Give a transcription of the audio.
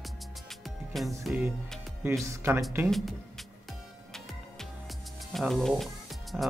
You can see it's connecting. Hello.